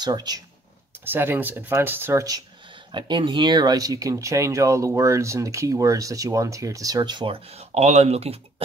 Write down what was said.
Search. Settings, advanced search. And in here, right, you can change all the words and the keywords that you want here to search for. All I'm looking